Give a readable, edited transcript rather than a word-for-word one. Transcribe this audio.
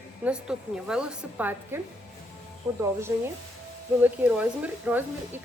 Наступні велосипедки подовжені, великий розмір, розмір.